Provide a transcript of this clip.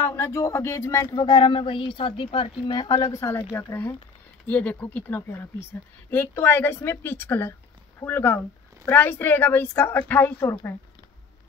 ना जो एंगेजमेंट वगैरह में, वही शादी पार्टी में अलग सा लग गया करे हैं। ये देखो कितना प्यारा पीस है। एक तो आएगा इसमें peach colour full gown, price रहेगा भाई इसका 2800 रुपये।